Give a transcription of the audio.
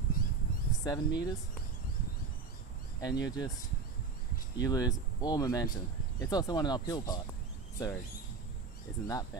7 meters, and you lose all momentum. It's also on an uphill part, so isn't that fantastic?